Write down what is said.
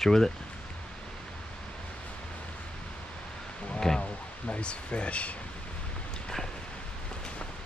With it. Wow, okay. Nice fish.